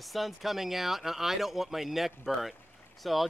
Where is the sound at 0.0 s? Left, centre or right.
Centre.